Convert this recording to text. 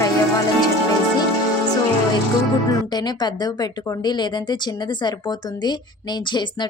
Fry అవ్వాలని చెప్పేసి. So ఎక్కువ గుడ్లు ఉంటేనే పెద్దవి పెట్టుకోండి, లేదంటే చిన్నది సరిపోతుంది. నేను చేసిన.